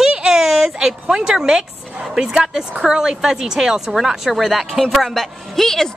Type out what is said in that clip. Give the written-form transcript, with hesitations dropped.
He is a pointer mix, but he's got this curly, fuzzy tail, so we're not sure where that came from, but he is